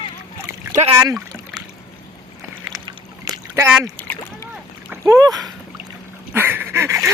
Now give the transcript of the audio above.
จักอัน จักอัน อู้